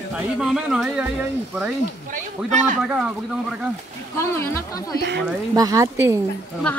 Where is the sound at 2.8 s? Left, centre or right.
Centre.